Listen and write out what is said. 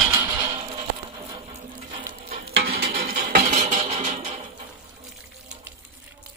(no speech)